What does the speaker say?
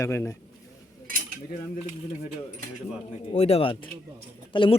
করে না, ওইটা বাদ। তাহলে।